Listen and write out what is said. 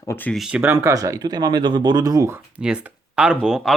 Oczywiście bramkarza. I tutaj mamy do wyboru dwóch. Jest albo